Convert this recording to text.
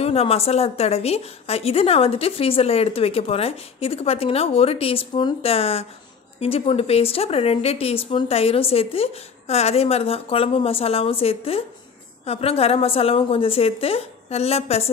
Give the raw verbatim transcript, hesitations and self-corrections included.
நான் மசாலா தடவி இதை நான் வந்துட்டு ஃப்ரீசரில் எடுத்து வைக்க போகிறேன். இதுக்கு பார்த்திங்கன்னா ஒரு டீஸ்பூன் த இஞ்சி பூண்டு பேஸ்ட்டு, அப்புறம் ரெண்டு டீஸ்பூன் தயிரும் சேர்த்து, அதே மாதிரி தான் குழம்பு மசாலாவும் சேர்த்து, அப்புறம் கரம் மசாலாவும் கொஞ்சம் சேர்த்து நல்லா பிசைஞ்சு.